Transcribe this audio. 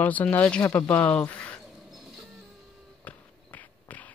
There's another trap above.